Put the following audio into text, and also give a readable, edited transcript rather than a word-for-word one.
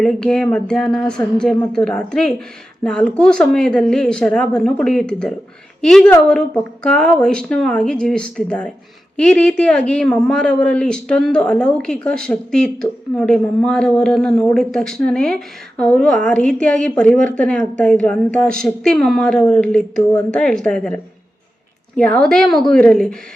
ಬೆಳಗ್ಗೆ, ಮಧ್ಯಾಹ್ನ, ಸಂಜೆ ಮತ್ತು ರಾತ್ರಿ ನಾಲ್ಕೂ ಸಮಯದಲ್ಲಿ ಶರಾಬನ್ನು ಕುಡಿಯುತ್ತಿದ್ದರು. ಈಗ ಅವರು ಪಕ್ಕಾ ವೈಷ್ಣವ ಆಗಿ ಜೀವಿಸುತ್ತಿದ್ದಾರೆ. ಈ ರೀತಿಯಾಗಿ ಮಮ್ಮಾರವರಲ್ಲಿ ಇಷ್ಟೊಂದು ಅಲೌಕಿಕ ಶಕ್ತಿ ಇತ್ತು. ನೋಡಿ, ಮಮ್ಮಾರವರನ್ನು ನೋಡಿದ ತಕ್ಷಣವೇ ಅವರು ಆ ರೀತಿಯಾಗಿ ಪರಿವರ್ತನೆ ಆಗ್ತಾಯಿದ್ರು. ಅಂಥ ಶಕ್ತಿ ಮಮ್ಮಾರವರಲ್ಲಿತ್ತು ಅಂತ ಹೇಳ್ತಾ ಇದ್ದಾರೆ. ಯಾವುದೇ ಮಗು ಇರಲಿ.